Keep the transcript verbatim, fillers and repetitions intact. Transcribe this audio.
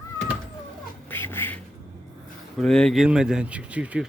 Piş, piş. Buraya girmeden çık çık çık.